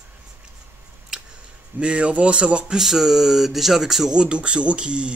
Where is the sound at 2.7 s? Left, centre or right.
Centre.